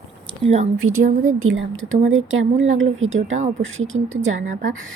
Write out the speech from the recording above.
Long ভিডিওর মধ্যে দিলাম। তো তোমাদের কেমন লাগলো ভিডিওটা অবশ্যই কিন্তু জানাবা।